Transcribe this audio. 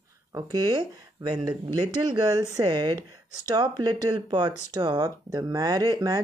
Okay, when the little girl said, "Stop, little pot, stop," the magic